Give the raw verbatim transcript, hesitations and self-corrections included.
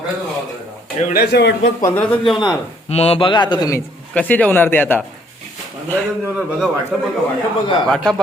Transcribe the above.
एवढ्याशा वाटपात पंधरा जण जेवणार. मग बघा आता तुम्हीच कसे जेवणार ते आता. पंधरा जण जेवणार. बघा, वाटप बघा, वाटप बघा. वाटा.